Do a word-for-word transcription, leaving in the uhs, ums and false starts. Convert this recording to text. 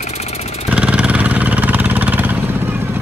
(no speech)